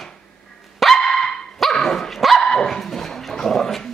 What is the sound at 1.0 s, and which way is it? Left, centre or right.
Dog, centre.